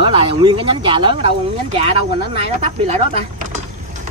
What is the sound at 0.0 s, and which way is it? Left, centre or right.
Speech, centre.